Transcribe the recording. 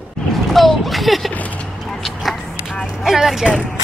Oh. Try that again.